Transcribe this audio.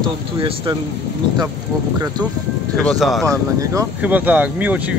To tu jest ten meetup łowu kretów? Chyba tak. Załapałem na niego. Chyba tak, miło ci.